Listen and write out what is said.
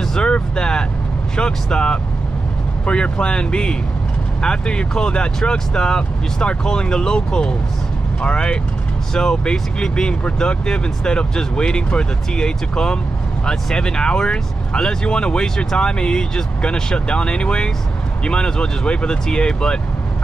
Reserve that truck stop for your plan B. After you call that truck stop, you start calling the locals. All right, so basically being productive instead of just waiting for the TA to come 7 hours. Unless you want to waste your time and you're just gonna shut down anyways, you might as well just wait for the TA. But